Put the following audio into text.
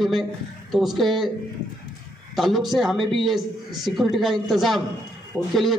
में, तो उसके ताल्लुक से हमें भी ये सिक्योरिटी का इंतज़ाम उनके लिए।